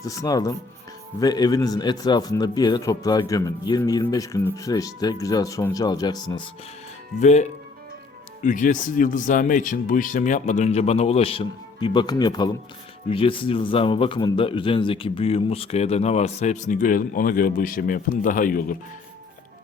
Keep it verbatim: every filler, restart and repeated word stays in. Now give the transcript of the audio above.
Çıktısını alın ve evinizin etrafında bir yere toprağa gömün. yirmi yirmi beş günlük süreçte güzel sonucu alacaksınız. Ve ücretsiz yıldızname için bu işlemi yapmadan önce bana ulaşın. Bir bakım yapalım. Ücretsiz yıldızname bakımında üzerinizdeki büyü, muska ya da ne varsa hepsini görelim. Ona göre bu işlemi yapın, daha iyi olur.